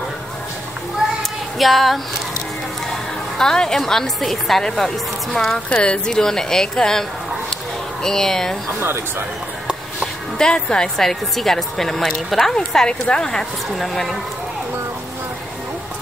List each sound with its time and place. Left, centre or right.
1.6 s speech: centre
3.3 s speech: centre
8.7 s speech: right
10.3 s speech: centre